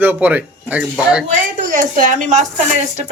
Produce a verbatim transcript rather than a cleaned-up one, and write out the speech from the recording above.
পরে। হয়ে তো গেছে, আমি মাঝখানের স্টেপ।